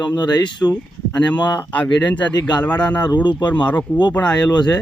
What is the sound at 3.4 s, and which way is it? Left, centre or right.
Speech, left.